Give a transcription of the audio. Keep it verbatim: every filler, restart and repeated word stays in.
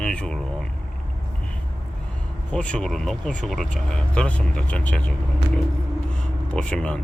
이런 식으로 호식으로 농구식으로 잘 들었습니다. 전체적으로 보시면.